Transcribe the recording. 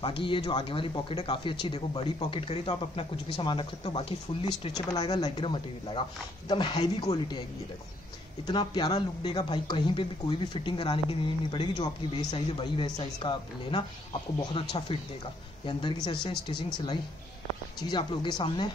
बाकी ये जो आगे वाली पॉकेट है काफ़ी अच्छी, देखो बड़ी पॉकेट करी तो आप अपना कुछ भी सामान रख सकते हो। बाकी फुल्ली स्ट्रेचेबल आएगा, लाइक्रा मटेरियल आएगा, एकदम हैवी क्वालिटी आएगी। ये देखो इतना प्यारा लुक देगा भाई, कहीं पे भी कोई भी फिटिंग कराने की नीड नहीं पड़ेगी। जो आपकी वेस्ट साइज है वही वेस्ट साइज का आप लेना, आपको बहुत अच्छा फिट देगा। ये अंदर की साइड से स्टिचिंग सिलाई चीज़ आप लोगों के सामने।